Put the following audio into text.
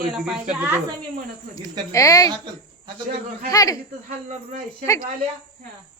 पाहिजे असं मी म्हणत होते. ए. शेंगा खायला इथंच हलणार नाही, शेंगा आल्या. हा.